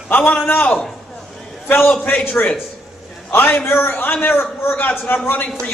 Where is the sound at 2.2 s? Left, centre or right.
Left.